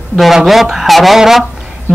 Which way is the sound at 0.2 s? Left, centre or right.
Centre.